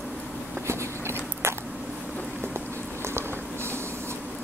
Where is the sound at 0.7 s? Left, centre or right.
Right.